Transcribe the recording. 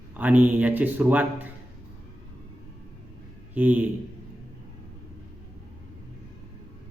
आणि याची सुरुवात ही.